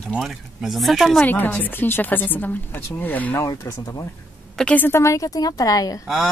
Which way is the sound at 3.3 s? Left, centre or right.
Left.